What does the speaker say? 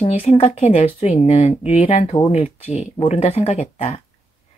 생각해낼 수 있는 유일한 도움일지 모른다 생각했다.